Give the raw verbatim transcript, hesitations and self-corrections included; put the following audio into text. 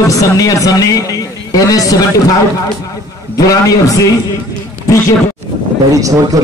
Sunny और Sunny N S seventy five Burani F C P K बड़ी छोड़कर।